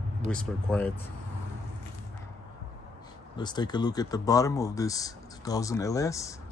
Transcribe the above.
Whisper quiet. Let's take a look at the bottom of this 2000 LS.